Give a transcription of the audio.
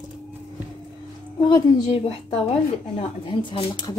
وغادي نجيب واحد الطاوه اللي أنا دهنتها من قبل.